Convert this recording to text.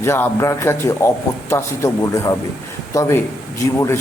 যা আপনার কাছে অপ্রত্যাশিত মনে হবে। তবে জীবনে।